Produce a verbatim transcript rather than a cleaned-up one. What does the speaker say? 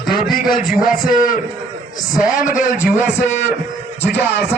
Devi Gill U S A, Sam Gill U S A, Jujhar.